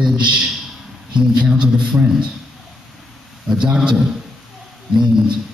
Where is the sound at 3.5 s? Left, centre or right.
Centre.